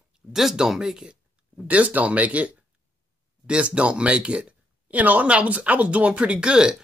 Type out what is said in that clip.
This don't make it. This don't make it. This don't make it. You know, and I was doing pretty good.